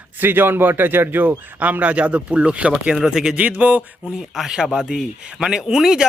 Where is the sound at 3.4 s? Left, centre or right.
Right.